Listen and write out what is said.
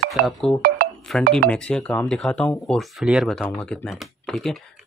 इसका आपको फ्रंट की मैक्सी का काम दिखाता हूँ और फ्लेयर बताऊँगा कितना है, ठीक है।